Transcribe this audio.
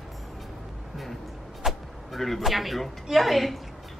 Really good. Yummy. Yummy.